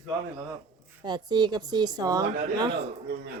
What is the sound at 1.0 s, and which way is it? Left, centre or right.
A woman's voice, centre.